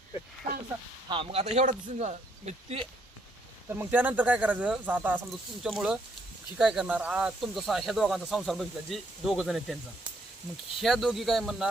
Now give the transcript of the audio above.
हा, मग आता एवढा समजा म्हणजे ती तर मग त्यानंतर काय करायचं? आता समजा तुमच्यामुळं ही काय करणार, तुमचा ह्या दोघांचा संसार बघितला, जे दोघं जण आहेत त्यांचा, मग ह्या दोघी काय म्हणणार?